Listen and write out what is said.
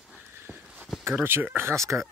Короче, хаска.